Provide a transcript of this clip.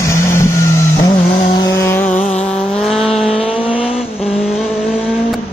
(no speech)